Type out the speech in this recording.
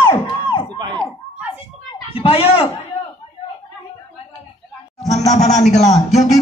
सिपाहियों। फंदा बड़ा निकला क्योंकि।